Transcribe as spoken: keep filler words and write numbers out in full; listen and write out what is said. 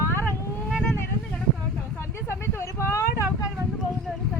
അങ്ങനെ നിരന്ന് കിടക്കും കേട്ടോ. സന്ധ്യ സമയത്ത് ഒരുപാട് ആൾക്കാർ വന്നു പോകുന്ന ഒരു സ്ഥലം.